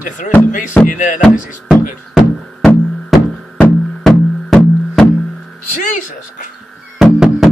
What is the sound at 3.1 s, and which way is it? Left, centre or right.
Music, centre.